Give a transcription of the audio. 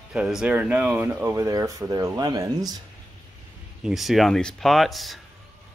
because they're known over there for their lemons. You can see it on these pots.